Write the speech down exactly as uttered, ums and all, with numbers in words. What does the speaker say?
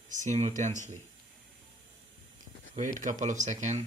simultaneously. Wait couple of seconds.